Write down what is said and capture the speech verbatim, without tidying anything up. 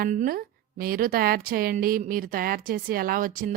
And మీరు తయారు చేయండి. మీరు తయారు చేసి ఎలా వచ్చిందో.